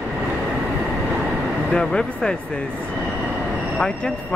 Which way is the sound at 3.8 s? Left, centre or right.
Centre.